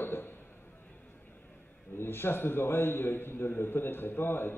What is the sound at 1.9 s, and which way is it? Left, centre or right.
A man's voice, left.